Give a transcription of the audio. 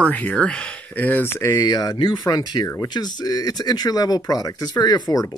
Here is a Nufrontier, which is, it's an entry-level product. It's very affordable.